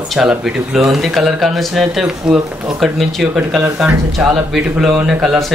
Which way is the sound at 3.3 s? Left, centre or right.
Centre.